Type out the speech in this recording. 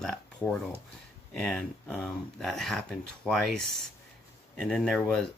That portal. And that happened twice. And then there was